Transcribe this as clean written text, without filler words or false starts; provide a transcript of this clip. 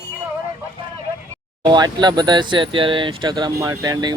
તો આટલા બધા છે અત્યારે ઇન્સ્ટાગ્રામમાં ટ્રેન્ડિંગ.